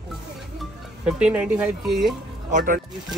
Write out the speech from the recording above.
1595 की ये और 23।